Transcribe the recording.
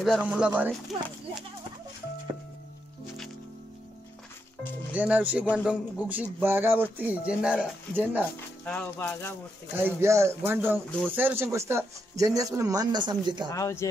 بیار ملا بارے۔ جنا گوشی گونڈو گوشی باگا برتگی، جنا را، جنا۔ آو، باگا برتگی۔ آئی بیا گونڈو دو سہ روچن گوشتا، جن اس بلے من نہ سمجھتا۔ آو۔